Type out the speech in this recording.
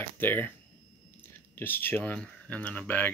Back there, just chilling, and then a bag.